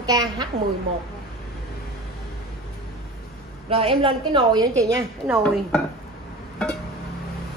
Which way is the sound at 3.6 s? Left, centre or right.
Right.